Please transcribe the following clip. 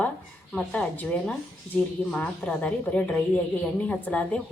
ಮತ್ತು ಅಜ್ವೇನ, ಜೀರಿಗೆ ಮಾತ್ರ ಅದ ರೀ. ಬರೀ ಡ್ರೈ ಆಗಿ ಎಣ್ಣೆ ಹಚ್ಚಲಾರ್ದೆ.